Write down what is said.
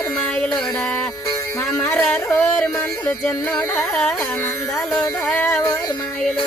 మాయలోడా, మామరోరి మందులు చిన్నోడా, మందలోడా ఓరి మాయలో.